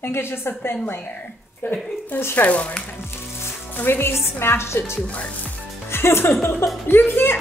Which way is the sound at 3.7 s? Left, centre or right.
Left.